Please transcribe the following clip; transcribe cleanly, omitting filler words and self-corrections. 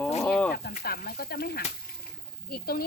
ตรงเนี้ยจับต่ำๆมันก็จะไม่หัก อีกตรงนี้